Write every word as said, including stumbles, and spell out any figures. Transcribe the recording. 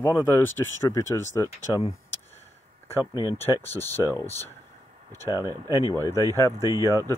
One of those distributors that um, a company in Texas sells, Italian. Anyway, they have the uh,